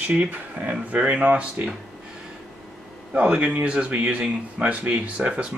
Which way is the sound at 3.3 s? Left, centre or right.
Right.